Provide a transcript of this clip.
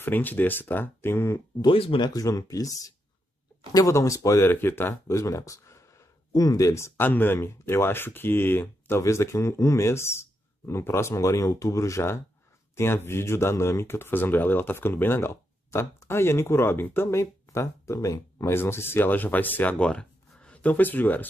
Frente desse, tá? Tem dois bonecos de One Piece. Eu vou dar um spoiler aqui, tá? Dois bonecos. Um deles, a Nami. Eu acho que talvez daqui um mês, no próximo, agora em outubro já, tenha vídeo da Nami, que eu tô fazendo ela e ela tá ficando bem legal, tá? Ah, e a Nico Robin também, tá? Também. Mas não sei se ela já vai ser agora. Então foi isso, galera.